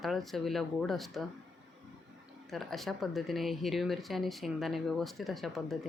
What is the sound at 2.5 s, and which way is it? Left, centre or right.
Speech, centre.